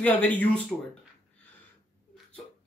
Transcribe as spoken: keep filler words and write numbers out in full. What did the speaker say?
We are very used to it. So.